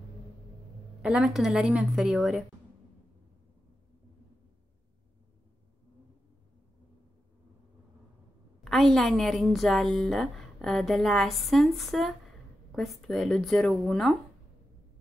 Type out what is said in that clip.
E la metto nella rima inferiore. Eyeliner in gel della Essence, questo è lo 01.